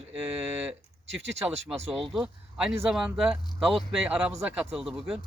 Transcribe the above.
Çiftçi çalışması oldu. Aynı zamanda Davut Bey aramıza katıldı bugün.